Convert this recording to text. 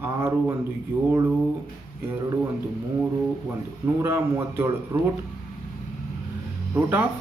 6 1 7, 2 1 3, 1, 137. Root of.